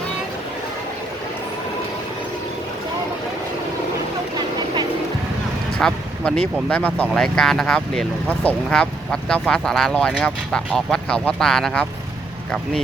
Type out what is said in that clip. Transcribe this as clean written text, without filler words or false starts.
ครับวันนี้ผมได้มา2รายการนะครับเหรียญหลวงพ่อสงฆ์ครับวัดเจ้าฟ้าสาราลอยนะครับแต่ออกวัดเขาพ่อตานะครับ กับนี่